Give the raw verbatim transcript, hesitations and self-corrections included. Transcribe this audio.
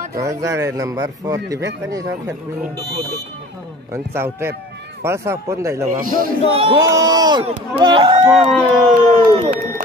Chuan zare number four ti vek ani sa khet pui an chau tep first half pon dai lo. Goal!